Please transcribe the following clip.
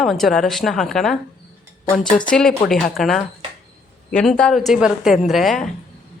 ಒಂಚೂರು ಅರಶಿನ ಹಾಕೋಣ, ಒಂಚೂರು ಚಿಲ್ಲಿ ಪುಡಿ ಹಾಕೋಣ. ಎಂಥ ರುಚಿ ಬರುತ್ತೆ ಅಂದರೆ.